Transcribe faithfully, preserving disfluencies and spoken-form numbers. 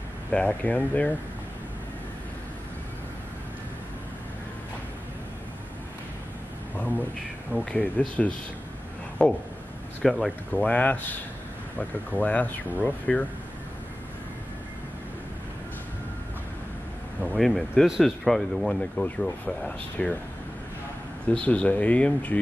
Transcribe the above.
Back end there. How much? Okay, this is, oh, it's got like the glass, like a glass roof here. Oh, wait a minute. This is probably the one that goes real fast here. This is a A M G.